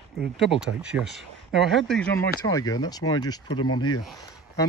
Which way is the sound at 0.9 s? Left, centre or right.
Centre.